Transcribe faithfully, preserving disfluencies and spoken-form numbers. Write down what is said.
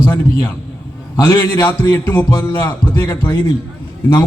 അവസാനിപ്പിക്കുകയാണ്. അത് കഴിഞ്ഞ് രാത്രി എട്ട് മുപ്പതിലുള്ള പ്രത്യേക ട്രെയിനിൽ നമുക്ക്.